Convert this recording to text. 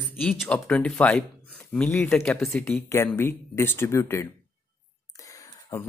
Each of 25 milliliter capacity can be distributed.